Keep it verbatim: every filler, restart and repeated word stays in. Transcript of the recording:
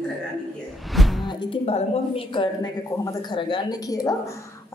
කරගන්නේ කියලා. ඉතින් බලමු අපි මේ කර්ටන් එක කොහොමද කරගන්නේ කියලා.